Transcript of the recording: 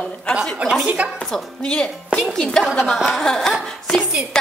足、右か。そう、右で。キンキンタマタマ、キンキン。